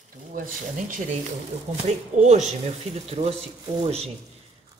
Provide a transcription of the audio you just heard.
Duas, eu nem tirei, eu comprei hoje, meu filho trouxe hoje.